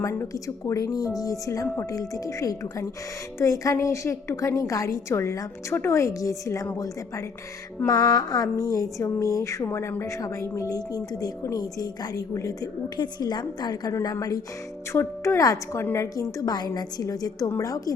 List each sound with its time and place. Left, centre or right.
0.4 s a woman's voice: left
7.9 s a woman's voice: left
8.6 s a woman's voice: left
9.6 s speech: left
10.0 s a woman's voice: left
10.7 s a woman's voice: left
13.0 s a woman's voice: left
15.2 s a woman's voice: left
15.8 s speech: left
16.1 s a woman's voice: left